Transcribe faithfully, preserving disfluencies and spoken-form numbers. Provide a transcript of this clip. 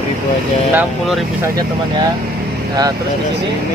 Ribu aja. enam puluh ribu saja teman ya. Nah, terus di sini.